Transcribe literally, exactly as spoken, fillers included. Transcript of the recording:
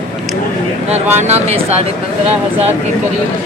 नरवाना में साढ़े पंद्रह हजार के करीब।